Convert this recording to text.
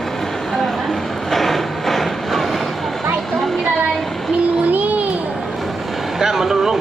อร่อยไหม ไปตรง กินอะไร เมนูนี่ แก้มมันลง